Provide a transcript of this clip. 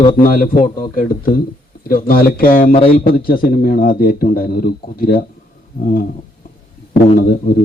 24 photo ഒക്കെ എടുത്ത് 24 ക്യാമറയിൽ പതിച്ച സിനിമയാണ് ആദ്യമായിട്ടുണ്ടായിരുന്നത്. ഒരു കുതിര പോണത്, ഒരു